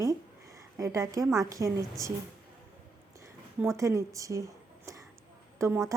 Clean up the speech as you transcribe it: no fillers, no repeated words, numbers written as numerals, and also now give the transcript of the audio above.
এটাকে মাখিয়ে নিচ্ছি, মথে নিচ্ছি। তো মথা।